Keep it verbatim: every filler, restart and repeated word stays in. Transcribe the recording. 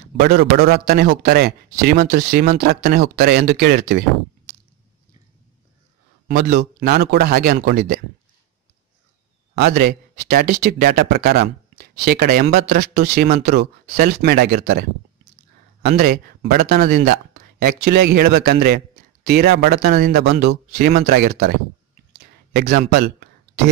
ಬಡವರು ಬಡವರಾಗ್ತಾನೆ ಹೋಗ್ತಾರೆ, ಶ್ರೀಮಂತರು ಶ್ರೀಮಂತರಾಗ್ತಾನೆ ಹೋಗ್ತಾರೆ ಎಂದು ಕೇಳಿರ್ತೀವಿ. ಮೊದಲು ನಾನು ಕೂಡ ಹಾಗೆ ಅಂದ್ಕೊಂಡಿದ್ದೆ. ಆದರೆ ಸ್ಟ್ಯಾಟಿಸ್ಟಿಕ್ ಡೇಟಾ ಪ್ರಕಾರ ಶೇಕಡ ಎಂಬತ್ತರಷ್ಟು ಶ್ರೀಮಂತರು ಸೆಲ್ಫ್ ಮೇಡ್ ಆಗಿರ್ತಾರೆ. ಅಂದರೆ ಬಡತನದಿಂದ, ಆ್ಯಕ್ಚುಲಿಯಾಗಿ ಹೇಳಬೇಕಂದ್ರೆ ತೀರಾ ಬಡತನದಿಂದ ಬಂದು ಶ್ರೀಮಂತರಾಗಿರ್ತಾರೆ. ಎಕ್ಸಾಂಪಲ್.